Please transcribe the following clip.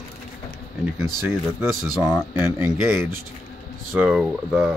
And you can see that this is on and engaged, so the